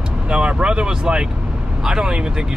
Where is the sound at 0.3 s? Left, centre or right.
Right.